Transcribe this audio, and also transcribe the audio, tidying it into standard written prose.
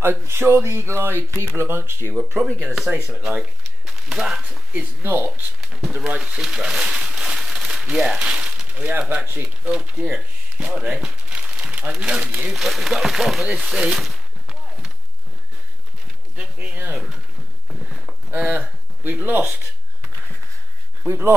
I'm sure the eagle-eyed people amongst you are probably going to say something like, that is not the right seat belt. Yeah, we have actually, oh dear, Sade, I love you, but we've got a problem with this seat. Don't we know? We've lost.